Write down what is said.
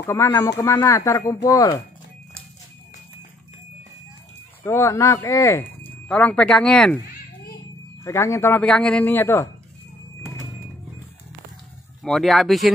Mau kemana? Mau kemana? Ntar kumpul. Tuh, nak, tolong pegangin. Pegangin, tolong pegangin ininya tuh. Mau dihabisin.